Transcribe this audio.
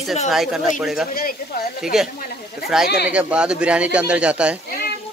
इसे फ्राई करना पड़ेगा, ठीक है। तो फ्राई करने के बाद बिरयानी के अंदर जाता है।